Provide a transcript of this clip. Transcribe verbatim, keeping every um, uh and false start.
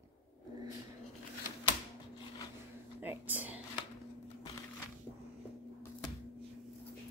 All right.